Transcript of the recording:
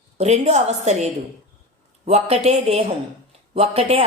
రెండో అవస్థ లేదు. ఒక్కటే దేహం, ఒక్కటే.